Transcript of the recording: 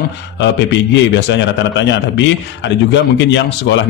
PPG biasanya rata-ratanya, tapi ada juga mungkin yang sekolah.